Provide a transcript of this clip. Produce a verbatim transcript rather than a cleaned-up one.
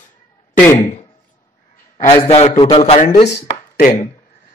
ten, as the total current is ten.